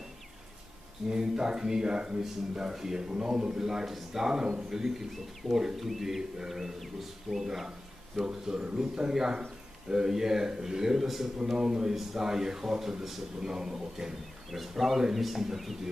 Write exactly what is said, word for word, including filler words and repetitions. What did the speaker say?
In ta knjiga, mislim, da, ki je ponovno bila izdana ob veliki podpori tudi eh, gospoda doktor Rutarja, eh, je želel, da se ponovno izda, je hotel, da se ponovno o tem razpravlja in mislim, da tudi.